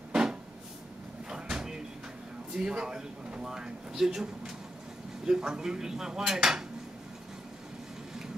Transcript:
I'm amazing right now. Wow, I just went blind. Our blue just went white.